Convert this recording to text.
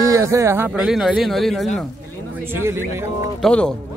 Sí, ya sé, ajá, pero el hino, el hino, el hino, el hino. Sí, el hino ya. Todo.